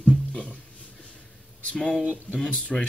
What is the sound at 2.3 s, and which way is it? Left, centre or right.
Speech, left.